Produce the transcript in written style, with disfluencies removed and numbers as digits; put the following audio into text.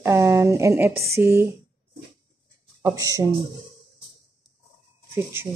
An NFC option feature.